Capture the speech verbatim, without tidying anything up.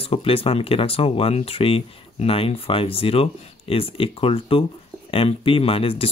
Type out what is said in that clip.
यसको प्लेसमा हामी के राख्छौँ one three nine five zero is equal to MP minus.